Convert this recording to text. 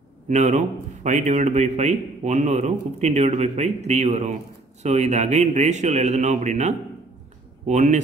என்ன வரும்? 5 divide by 5 1 வரும். 15 divide by 5 3 வரும். ஸோ இது அகைன் ரேஷியோவில் எழுதணும் அப்படின்னா 1.